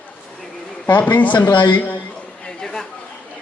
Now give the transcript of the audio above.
Opening സെന്ററായി.